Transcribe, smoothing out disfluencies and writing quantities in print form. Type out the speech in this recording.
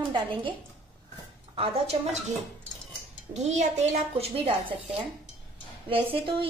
हम डालेंगे आधा चम्मच घी। घी या तेल आप कुछ भी डाल सकते हैं। वैसे तो।